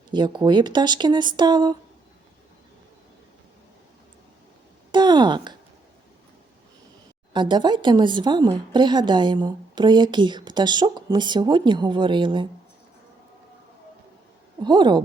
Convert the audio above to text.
Якої пташки не стало? Так. А давайте ми з вами пригадаємо, про яких пташок ми сьогодні говорили.